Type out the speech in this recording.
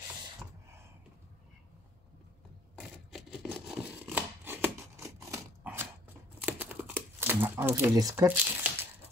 On va enlever les scotch.